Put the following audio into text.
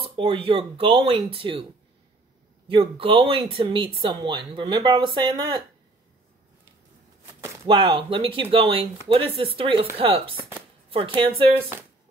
Or you're going to meet someone. Remember I was saying that? Wow. Let me keep going. What is this Three of Cups for Cancers?